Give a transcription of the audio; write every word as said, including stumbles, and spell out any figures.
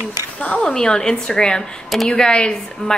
You follow me on Instagram, then you guys might